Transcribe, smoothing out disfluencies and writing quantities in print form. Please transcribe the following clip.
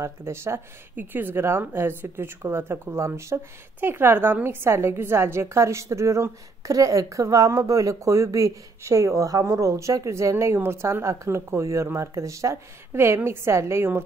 Arkadaşlar. 200 gram sütlü çikolata kullanmıştım. Tekrardan mikserle güzelce karıştırıyorum. Kıvamı böyle koyu bir şey, o hamur olacak. Üzerine yumurtanın akını koyuyorum arkadaşlar. Ve mikserle yumurta